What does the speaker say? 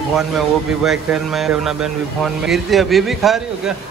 Phone में, वो भी भाई खेल में, देवना बहन भी फोन में। कीर्ति अभी भी खा रही हो क्या?